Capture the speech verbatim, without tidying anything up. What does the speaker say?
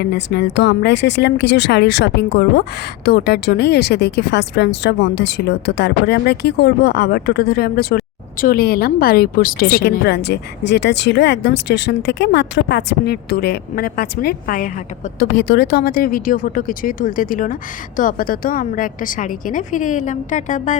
International. তো আমরা এসেছিলাম কিছু শাড়ির শপিং করব, তো ওটার জন্যই এসে দেখি ফার্স্ট ব্রাঞ্চটা বন্ধ ছিল। তো তারপরে আমরা কি করব, আবার টোটো ধরে আমরা চলে চলে এলাম বারুইপুর স্টেশন সেকেন্ড ব্রাঞ্চে, যেটা ছিল একদম স্টেশন থেকে মাত্র পাঁচ মিনিট দূরে, মানে পাঁচ মিনিট পায়ে হাঁটা পথ। তো ভেতরে তো আমাদের ভিডিও ফটো কিছুই তুলতে দিল না। তো আপাতত আমরা একটা শাড়ি কিনে ফিরে এলাম। Tata, bye.